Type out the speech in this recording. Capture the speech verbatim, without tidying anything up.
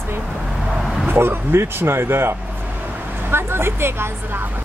Svetu. Odlična ideja. Pa tudi tega zraven.